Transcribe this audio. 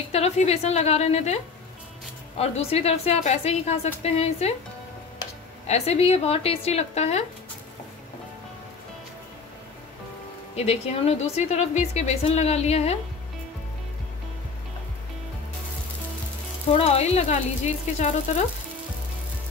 एक तरफ ही बेसन लगा रहने दें और दूसरी तरफ से आप ऐसे ही खा सकते हैं इसे। ऐसे भी ये बहुत टेस्टी लगता है। ये देखिए, हमने दूसरी तरफ भी इसके बेसन लगा लिया है। थोड़ा ऑयल लगा लीजिए इसके चारों तरफ।